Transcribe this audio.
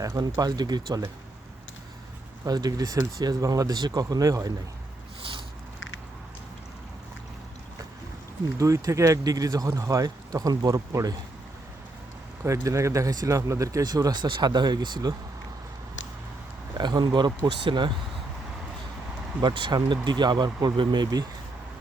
এখন 5 ডিগ্রি চলে, 5 degree Celsius বাংলাদেশে কখনোই হয় নাই। 2 থেকে 1 ডিগ্রি যখন হয় তখন বরফ পড়ে। কয়েকদিন আগে দেখাইছিলাম আপনাদেরকে, এইসব রাস্তা সাদা হয়ে গেছিল। এখন বরফ পড়ছে না, বাট সামনের দিকে আবার পড়বে মেবি।